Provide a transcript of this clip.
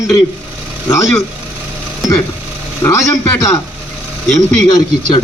Rajampet MP గారికి ఇచ్చాడు.